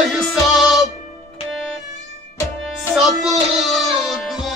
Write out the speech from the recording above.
حساب سپدُن۔